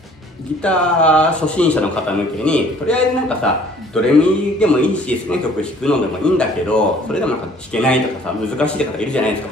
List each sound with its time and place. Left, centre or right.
0.6 s a man's voice: centre